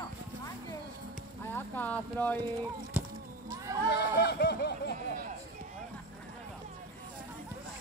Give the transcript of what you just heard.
はい、赤スローイン。